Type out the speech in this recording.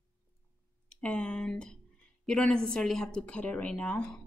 And you don't necessarily have to cut it right now.